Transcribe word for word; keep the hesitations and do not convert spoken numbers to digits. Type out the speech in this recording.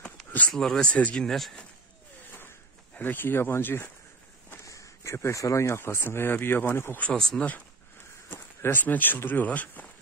Hırslılar ve sezginler. Hele ki yabancı köpek falan yaklaşsın veya bir yabani kokusu alsınlar. Resmen çıldırıyorlar.